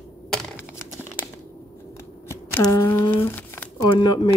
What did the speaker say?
Or not me.